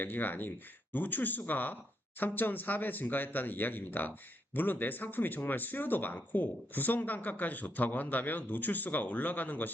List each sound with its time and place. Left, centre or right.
0.0 s speech: left